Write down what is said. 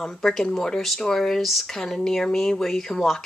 brick and mortar stores kind of near me where you can walk